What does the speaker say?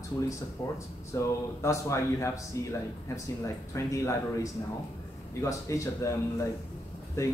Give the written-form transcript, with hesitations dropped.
Tooling support. So that's why you have seen like 20 libraries now, because each of them like.